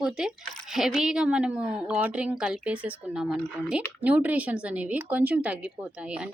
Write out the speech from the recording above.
హెవీగా మనము వాటరింగ్ కలిపేసేసుకున్నాం అనుకోండి, న్యూట్రిషన్స్ అనేవి కొంచెం తగ్గిపోతాయి. అంటే.